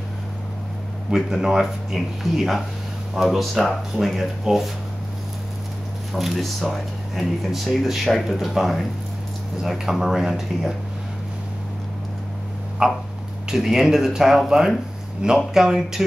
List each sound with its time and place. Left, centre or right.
1.1 s speech: centre
6.1 s speech: centre
12.8 s speech: centre